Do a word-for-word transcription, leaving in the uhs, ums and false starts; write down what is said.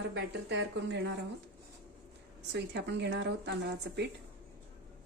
Batter तयार करून घेणार आहोत. सो इथे आपण घेणार आहोत तांदळाचं पीठ.